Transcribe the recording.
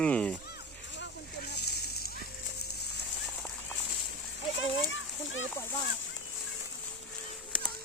ไอโอคุณเอปล่อยว่าว